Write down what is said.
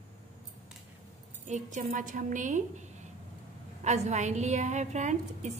1 चम्मच हमने अजवाइन लिया है फ्रेंड्स।